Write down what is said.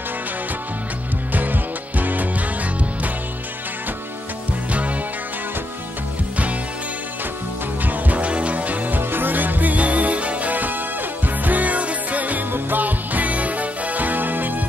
Could it be you feel the same about me?